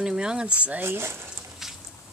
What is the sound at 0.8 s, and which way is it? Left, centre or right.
Speech, right.